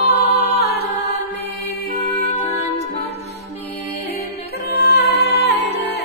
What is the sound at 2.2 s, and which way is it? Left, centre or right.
Music, centre.